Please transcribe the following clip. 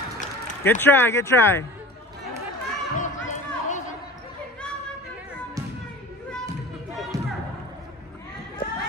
Good try, good try.